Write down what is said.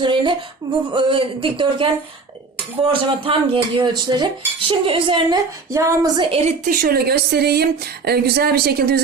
Bu dikdörtgen borcama tam geliyor ölçüleri. Şimdi üzerine yağımızı erittik. Şöyle göstereyim. Güzel bir şekilde.